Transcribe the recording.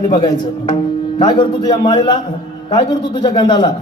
बघायचं. काय करतो तुझ्या माळेला, काय करतो तुझ्या गंधाला?